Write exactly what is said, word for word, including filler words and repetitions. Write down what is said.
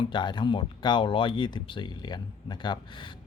จ่ายทั้งหมด เก้าร้อยยี่สิบสี่ เหรียญนะครับ